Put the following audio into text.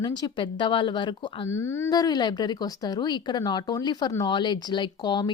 నుంచి పెద్దవాళ్ళ వరకు అందరూ ఈ లైబ్రరీకి వస్తారు. ఇక్కడ not only for knowledge like comic.